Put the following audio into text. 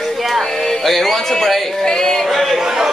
Yeah. Okay, who wants a break?